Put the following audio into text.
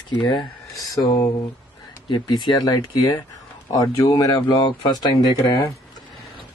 की है। सो ये PCR light की है। और जो मेरा vlog first time देख रहे हैं।